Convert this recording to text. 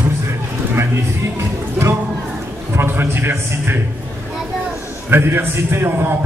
Vous êtes magnifique dans votre diversité. La diversité, on va en